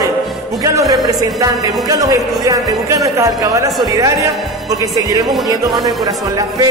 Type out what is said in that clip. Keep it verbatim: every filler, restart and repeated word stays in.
Busque a los representantes, busque a los estudiantes, busque a nuestras alcabalas solidarias, porque seguiremos uniendo mano en corazón la fe.